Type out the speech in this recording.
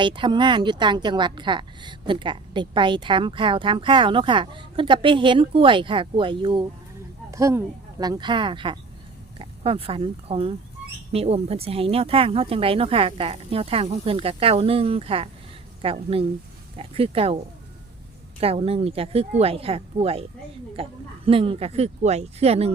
ทำงานอยู่ต่างจังหวัดค่ะ เพิ่นกะได้ไปถามข่าวถามข่าวเนาะค่ะ เพิ่นกะไปเห็นกล้วยค่ะ กล้วยอยู่ เทิงหลังคาค่ะ กะความฝันของ แม่อมเพิ่นสิให้แนวทางเฮาจังไดเนาะค่ะกะแนวทางของเพิ่นกะ91ค่ะ91กะคือเก้า 91นี่ก็คือกล้วยค่ะกล้วยกะหนึ่งก็คือกล้วยเครือหนึ่ง